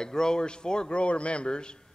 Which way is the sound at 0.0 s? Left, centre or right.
Centre.